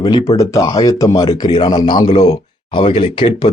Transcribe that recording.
வெளிப்படுத்த ஆயத்தமா இருக்கிறீர். ஆனால் நாங்களோ அவைகளை கேட்பது.